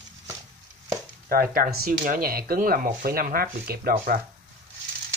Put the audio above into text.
Rồi cần siêu nhỏ nhẹ cứng là 1,5 h bị kẹp đột rồi.